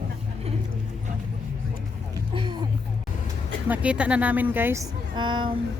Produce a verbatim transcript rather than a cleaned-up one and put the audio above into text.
Nakita na namin, guys. Um,